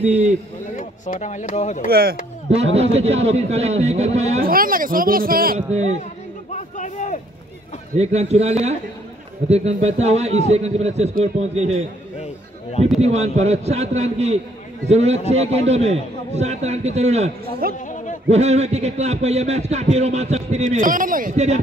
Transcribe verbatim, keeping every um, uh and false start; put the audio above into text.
ছটা মাৰিলে দহ হৈ যাব। कलेक्ट नहीं कर पाया, एक रन चुरा लिया, अतिरिक्त रन बचा हुआ। इस एक रन की मदद से स्कोर पहुंच गई है इक्यावन पर और सात रन की जरूरत, छह गेंदों में सात रन की जरूरत। गोहाई क्रिकेट क्लब का यह मैच काफी रोमांचक स्थिति में स्टेडियम।